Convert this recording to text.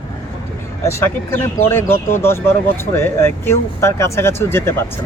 শাকিব খানের পরে গত 10-12 বছরে কেউ তার কাছাকাছিও যেতে পারছে না।